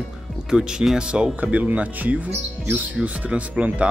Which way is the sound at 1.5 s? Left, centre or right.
Right.